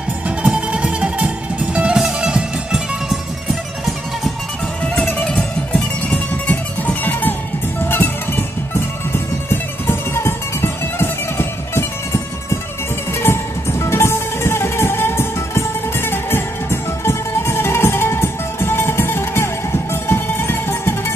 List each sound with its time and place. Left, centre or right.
0.4 s music: centre
4.8 s music: centre; by 20.9 s left